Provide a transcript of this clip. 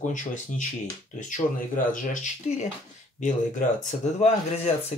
Кончилась ничьей. То есть черные играют gh4, белые играют cd2, грозятся.